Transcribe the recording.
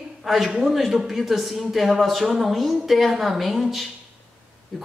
As gunas do Pitta se interrelacionam internamente. E